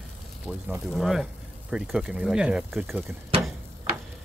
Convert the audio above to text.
Boys don't do a lot of pretty cooking. We like to have good cooking.